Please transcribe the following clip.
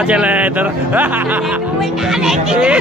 Cheerleader.